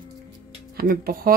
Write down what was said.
हमें बहुत।